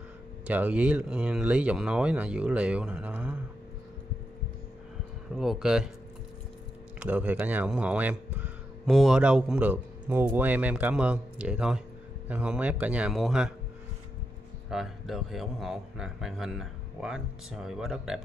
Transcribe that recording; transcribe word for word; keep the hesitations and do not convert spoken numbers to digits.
Trợ lý, lý giọng nói nè, dữ liệu nè, đó. Rất ok. Được thì cả nhà ủng hộ em. Mua ở đâu cũng được, mua của em em cảm ơn, vậy thôi. Em không ép cả nhà mua ha. Rồi, được thì ủng hộ nè, màn hình nè, quá trời quá đất đẹp.